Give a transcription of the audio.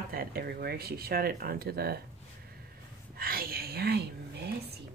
That everywhere. She shot it onto the... Ay, ay, ay, messy.